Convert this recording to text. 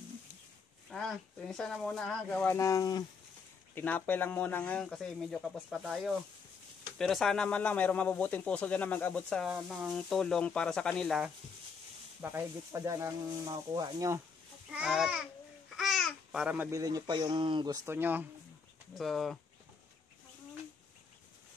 Pasensya na muna ha, gawa ng tinapay lang muna ngayon kasi medyo kapos pa tayo. Pero sana man lang mayroong mabubuting puso dyan na mag-abot sa ng tulong para sa kanila. Baka higit pa dyan ang makukuha nyo. At para mabili nyo pa yung gusto nyo. So,